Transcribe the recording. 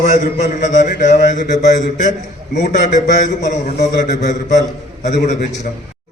55 రూపాయలు ఉన్నదాన్ని 55, 75 ఉంటే 175, మనం 275 రూపాయలు అది కూడా పెంచినాం.